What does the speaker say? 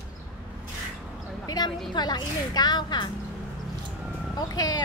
พี่ดำถอยหลังอีกหนึ่งก้าวค่ะ โอเค